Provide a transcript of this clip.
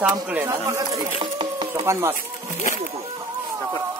शाम को लेना। Chokan mas.